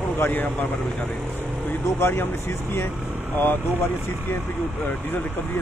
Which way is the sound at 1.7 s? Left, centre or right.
Left.